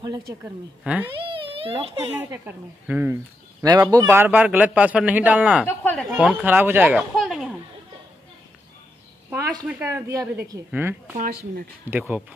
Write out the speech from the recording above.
खोलने के चक्कर में। हैं? लॉक खोलने के चक्कर में। नहीं बाबू, बार बार गलत पासवर्ड नहीं डालना, तो खोल देते हैं। फोन खराब हो जाएगा। तो खोल देंगे हम। 5 मिनट का दिया अभी देखिए। 5 मिनट। देखो।